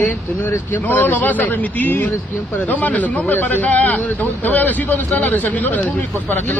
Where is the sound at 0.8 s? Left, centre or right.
Left.